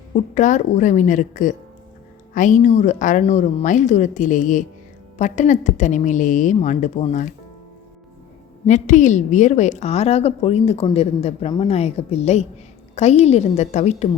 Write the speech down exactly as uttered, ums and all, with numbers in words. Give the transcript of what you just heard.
உற்றார் உறவினருக்கு ஐநூறு அறுநூறு மைல் தூரத்திலேயே பட்டணத்து தனிமையிலேயே மாண்டு போனாள். நெற்றியில் வியர்வை ஆறாக பொழிந்து கொண்டிருந்த பிரம்மநாயக பிள்ளை கையில் இருந்த தவிட்டு.